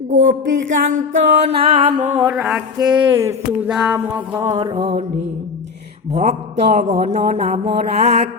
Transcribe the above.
গোপীকান্ত নাম রাখে সুদাম ঘরণী, ভক্তগণ নাম রাখে।